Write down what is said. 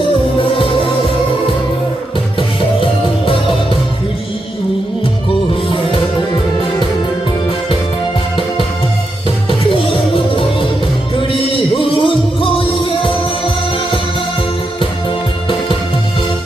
그리운 고향, 그리운 고향.